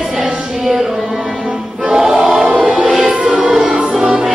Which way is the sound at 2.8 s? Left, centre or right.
Centre.